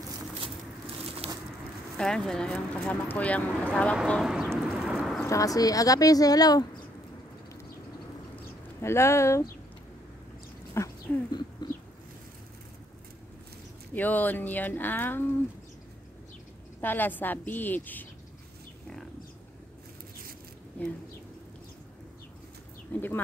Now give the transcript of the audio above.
Ayan sila, yung kasama ko, yung asawa ko. Tsaka si Agape, say hello. Hello. Yun ang Thalassa Beach. Yan. Yan. Hindi ko.